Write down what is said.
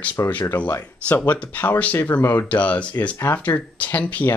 Exposure to light. So what the PowerSaver mode does is after 10 p.m.